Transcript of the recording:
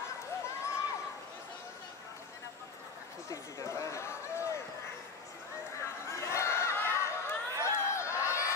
Syuting sudah tadi.